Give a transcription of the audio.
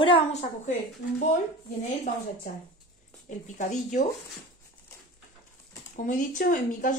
Ahora vamos a coger un bol y en él vamos a echar el picadillo. Como he dicho, en mi caso